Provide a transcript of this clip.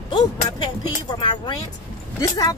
Ooh, my pet peeve or my rant. This is how